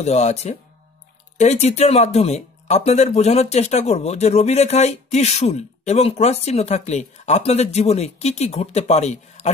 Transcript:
দেওয়া আছে। এই চিত্রের মাধ্যমে আপনাদের বোঝানোর চেষ্টা করব যে রবিরেখায় ত্রিশূল এবং ক্রস চিহ্ন থাকলে আপনাদের জীবনে কি কি ঘটতে পারে আর।